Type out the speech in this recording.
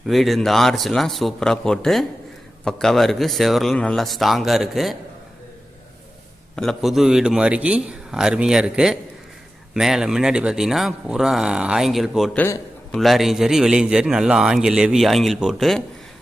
வீடு இந்த ஆர்ச்செல்லாம் சூப்பராக போட்டு பக்காவாக இருக்குது. செவரெல்லாம் நல்லா ஸ்ட்ராங்காக இருக்குது. நல்லா புது வீடு மாதிரிக்கு அருமையாக இருக்குது. மேலே முன்னாடி பார்த்தீங்கன்னா பூரா ஆங்கிள் போட்டு உள்ளாரையும் சரி வெளியும் சரி நல்லா angle heavy angle போட்டு.